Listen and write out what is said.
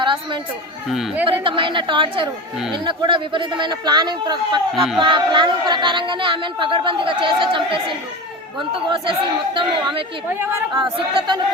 Harassment, విపరీతమైన torture. నిన్న కూడా విపరీతమైన ప్లానింగ్, పక్కా ప్లానింగ్ ప్రకారంగానే ఆమెను పగడ్బందీగా చేసే చంపేసిండ్రు. గొంతు కోసేసి మొత్తము ఆమెకి సుత్తతో.